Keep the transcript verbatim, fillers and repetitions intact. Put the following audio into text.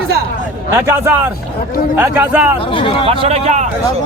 এক হাজার, এক হাজার পাঁচশো টাকা।